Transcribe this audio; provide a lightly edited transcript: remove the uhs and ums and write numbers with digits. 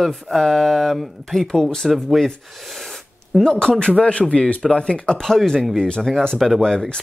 Of people sort of with not controversial views, but I think opposing views. I think that's a better way of